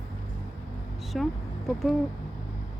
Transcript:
Всё,